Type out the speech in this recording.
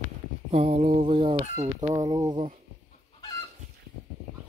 All over your fruit, all over.